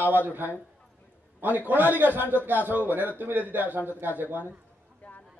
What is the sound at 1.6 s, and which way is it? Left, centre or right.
A man's voice, right.